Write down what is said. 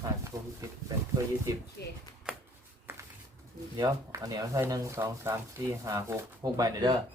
5 16 17 18 19 20 โอเค เดี๋ยว อันนี้เอาใส่หนึ่งสองสามสี่ห้าหก หกใบนี่เด้อ